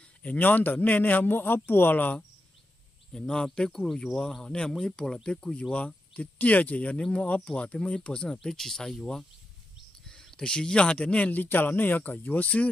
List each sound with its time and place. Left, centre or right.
0.4 s a man's voice: left
3.1 s speech: centre
8.3 s speech: centre
10.0 s speech: centre
11.3 s a man's voice: left